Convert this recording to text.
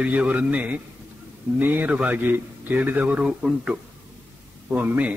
ದೇವಿಯವರನ್ನೇ ನೇರವಾಗಿ ಕೇಳಿದವರೂ ಉಂಟು. ಒಮ್ಮೆ.